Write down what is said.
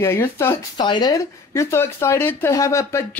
Yeah, you're so excited. You're so excited to have a